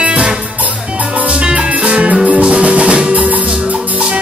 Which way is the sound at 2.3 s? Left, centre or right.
Right.